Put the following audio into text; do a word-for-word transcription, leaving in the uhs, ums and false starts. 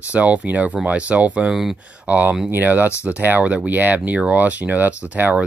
Itself, you know, for my cell phone. Um, you know, that's the tower that we have near us. You know, that's the tower.